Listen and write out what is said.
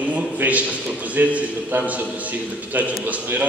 Тому вийшли з пропозиції, звертаємося до всіх депутатів обласної ради.